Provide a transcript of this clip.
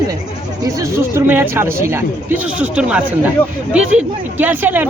Mi? Bizi susturmaya çalışıyorlar. Bizi susturmasınlar. Bizi gelseler.